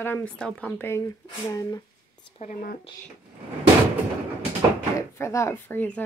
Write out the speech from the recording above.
But I'm still pumping, then it's pretty much it for that freezer.